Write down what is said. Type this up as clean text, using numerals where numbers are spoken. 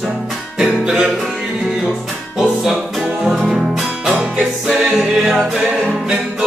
Entre Ríos o San Juan, aunque sea de Mendoza.